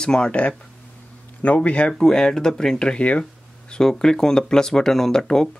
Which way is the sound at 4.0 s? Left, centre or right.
Centre.